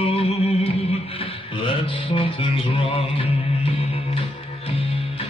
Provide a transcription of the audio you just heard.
That something's wrong.